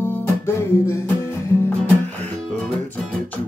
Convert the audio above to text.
Baby, let you get you.